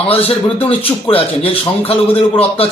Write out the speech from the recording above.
বাংলাদেশের বিরুদ্ধে উনি চুপ করে আছেন, যে সংখ্যালঘুদের উপর অত্যাচার।